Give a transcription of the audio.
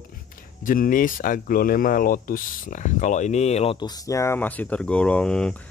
Jenis Aglonema lotus. Nah, kalau ini lotusnya masih tergolong